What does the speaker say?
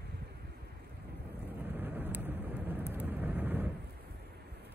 (no speech)